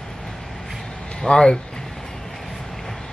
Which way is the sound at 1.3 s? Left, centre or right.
Left.